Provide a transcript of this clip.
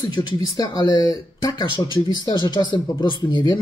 Dosyć oczywista, ale takaż oczywista, że czasem po prostu nie wiemy.